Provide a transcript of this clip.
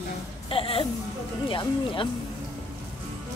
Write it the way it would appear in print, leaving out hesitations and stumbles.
Yum, yum.